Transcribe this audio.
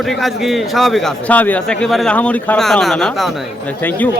আজকে স্বাভাবিক আছে। স্বাভাবিক আছে, একেবারে আহামরি খারাপ তাও না। তাও নাই। Thank you.